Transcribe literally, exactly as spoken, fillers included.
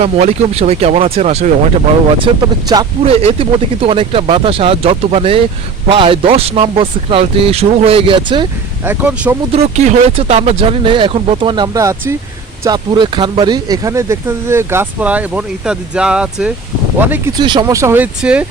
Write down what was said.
আসসালামু আলাইকুম, সবাই কেমন আছেন? আশা করি অনেকটা ভালো আছেন। তবে চাঁদপুরে ইতিমধ্যে কিন্তু অনেকটা বাতাসা বর্তমানে প্রায় দশ নম্বর সিগন্যালটি শুরু হয়ে গেছে। এখন সমুদ্র কি হয়েছে তা আমরা জানি না। এখন বর্তমানে আমরা আছি চাঁদপুরের খানবাড়ি। এখানে দেখতে যে গাছপালা এবং ইত্যাদি যা আছে অনেক কিছুই সমস্যা হয়েছে।